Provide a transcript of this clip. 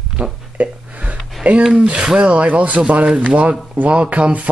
And, well, I've also bought a Wacom.